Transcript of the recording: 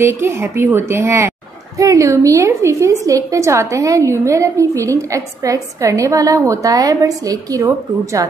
देख के हैप्पी होते हैं। फिर ल्यूमियर फीफी स्लेक पे जाते हैं। ल्यूमियर अपनी फीलिंग एक्सप्रेस करने वाला होता है, बट स्लेक की रोप टूट जाती।